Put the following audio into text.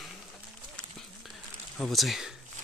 अब चाहिँ।